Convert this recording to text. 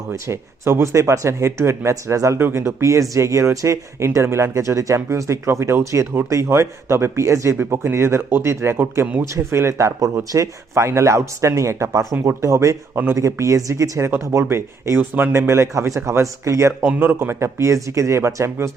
হয়েছে। সো বুঝতেই পারছেন, head to head match রেজাল্টেও কিন্তু পিএসজি এগিয়ে রয়েছে। ইন্টার মিলানকে যদি চ্যাম্পিয়ন্স লিগ ট্রফিটা উঁচিয়ে ধরতেই হয়, তবে পিএসজির বিপক্ষে নিজেদের অতীত রেকর্ডকে মুছে ফেলে তারপর হচ্ছে ফাইনালে আউটস্ট্যান্ডিং একটা পারফর্ম করতে হবে। অন্যদিকে পিএসজি কি ছেড়ে কথা বলবে? এই উসমান ডেম্বেলে, খাভিসা খাভাস ক্লিয়ার অন্যরকম একটা পিএসজিকে যে এবার চ্যাম্পিয়ন্স